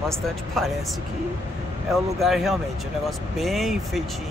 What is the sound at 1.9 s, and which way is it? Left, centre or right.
Speech, centre.